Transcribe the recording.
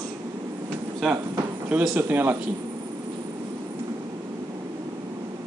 Certo? Deixa eu ver se eu tenho ela aqui.